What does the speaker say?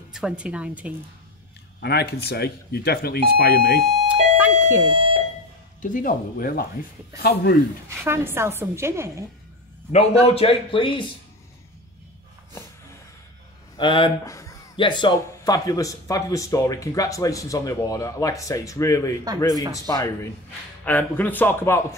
2019. And I can say, you definitely inspire me. Thank you. Do they know that we're live? How rude. Trying to sell some gin here. No more, Jake, please. Yeah, so fabulous, fabulous story. Congratulations on the award. Like I say, it's really, really Thanks, Fash. inspiring. We're going to talk about the